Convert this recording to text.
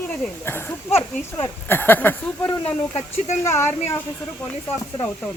కూడా చేయలేదు. సూపర్ ఈశ్వర్, నువ్వు సూపరు. నన్ను ఖచ్చితంగా army officer, police officer అవుతావు.